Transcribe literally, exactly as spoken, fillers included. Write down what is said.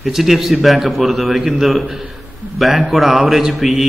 HDFC பேங்க்கை பொறுத்த வரைக்கும் இந்த பேங்க்கோட ஆவரேஜ் பிஇ.